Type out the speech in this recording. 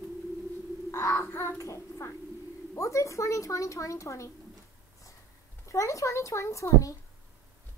Okay, fine. We'll do 20, 20, 20, 20. 20, 20, 20, 20.